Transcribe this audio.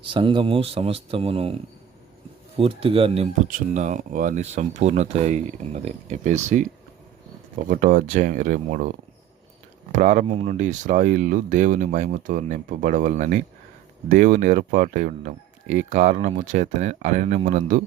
సంఘము సమస్తమును పూర్తిగా నింపుచున్న వాని సంపూర్ణత అయి ఉన్నది. ఎఫెసీ 1వ అధ్యాయం 23. ప్రారంభం నుండి ఇశ్రాయేలు దేవుని మహిమతో నింపబడవలనని దేవుని ఏర్పాటై ఉండడం. ఈ కారణము చేతనే అరణ్యమునందు.